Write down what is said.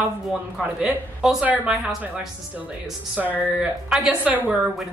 Worn them quite a bit. Also, my housemate likes to steal these, so I guess they were a win.